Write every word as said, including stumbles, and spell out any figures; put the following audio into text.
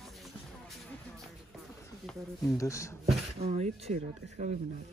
This. हाँ, ये अच्छी रहता, इसका भी बना।